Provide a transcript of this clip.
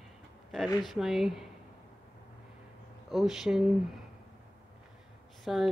That is my ocean sun.